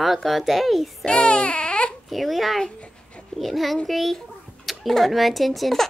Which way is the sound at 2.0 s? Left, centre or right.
Centre.